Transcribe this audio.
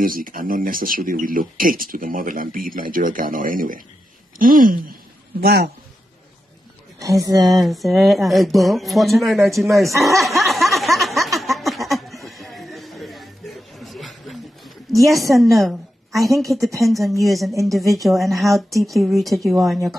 Music and not necessarily relocate to the motherland, be it Nigeria, Ghana, or anywhere? Wow. It's very, Ẹ̀gbọ́n, 49.99. Yes and no. I think it depends on you as an individual and how deeply rooted you are in your